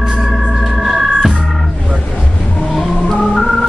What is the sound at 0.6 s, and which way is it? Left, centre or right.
Organ, centre.